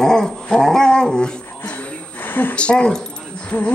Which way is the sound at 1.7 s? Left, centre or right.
Left.